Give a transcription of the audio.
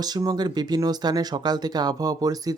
পশ্চিমবঙ্গের বিভিন্ন স্থানে সকাল থেকে আবহাওয়া পরিস্থিতি।